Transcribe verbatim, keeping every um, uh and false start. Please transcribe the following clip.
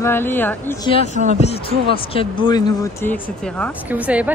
On va aller à Ikea faire un petit tour, voir ce qu'il y a de beau, les nouveautés, et cetera. Ce que vous savez pas,